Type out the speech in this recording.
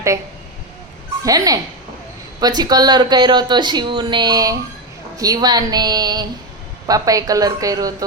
હે ને? પછી કલર કર્યો તો શિવને, હિવાને પાપાએ કલર કર્યો તો.